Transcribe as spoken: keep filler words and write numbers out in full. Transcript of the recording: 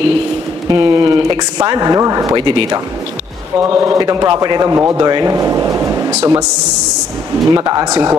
mm, expand, no? Pwede dito. So, itong property ito, modern. So, mas mataas yung